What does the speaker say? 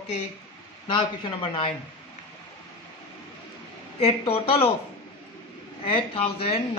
Okay, now question number 9. A total of 8,900.